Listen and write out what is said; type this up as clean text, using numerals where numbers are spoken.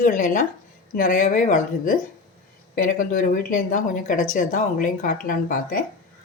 எல்லாம் நிறையாவே வளருது. இப்போ எனக்கு வந்து ஒரு வீட்டிலேருந்து தான் கொஞ்சம் கிடச்சது தான் உங்களையும் காட்டலான்னு பார்த்தேன்.